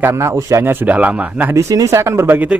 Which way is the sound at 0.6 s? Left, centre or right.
Right.